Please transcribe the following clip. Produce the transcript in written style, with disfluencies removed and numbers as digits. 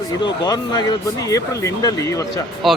ಇದು ಬಾರ್ನ್ ಆಗಿರೋದು ಬಂದು ಏಪ್ರಿಲ್ ಎಂಡಲ್ಲಿ ಈ ವರ್ಷ.